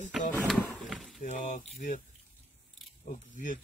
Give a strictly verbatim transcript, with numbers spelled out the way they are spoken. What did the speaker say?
Ja, ek weet. Ek weet.